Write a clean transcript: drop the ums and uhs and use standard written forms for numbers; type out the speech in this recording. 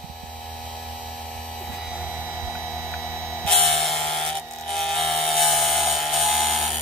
(no speech)